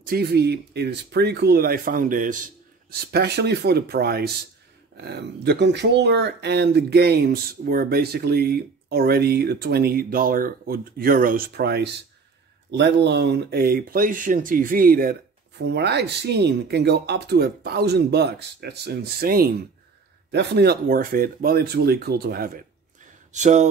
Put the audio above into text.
TV. It is pretty cool that I found this, especially for the price. The controller and the games were basically already the $20 or euros price, let alone a PlayStation TV that, from what I've seen, can go up to $1,000. That's insane. Definitely not worth it, but it's really cool to have it. So